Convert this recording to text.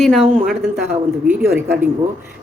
ನಾವು ಮಾಡಿದಂತಹ ಒಂದು ವಿಡಿಯೋ ರೆಕಾರ್ಡಿಂಗು.